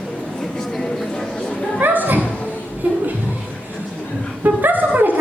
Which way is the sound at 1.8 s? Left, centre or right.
Right.